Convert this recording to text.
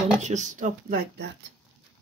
Bunch of stuff like that.